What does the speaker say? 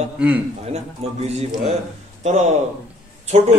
होइन, म बिजी भयो, तर छोटो।